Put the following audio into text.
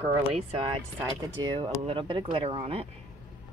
Girly, so I decided to do a little bit of glitter on it.